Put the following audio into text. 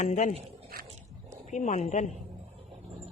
อนด้วย พี่มอนด้วย